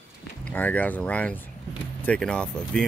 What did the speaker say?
All right, guys, Orion's taking off a V.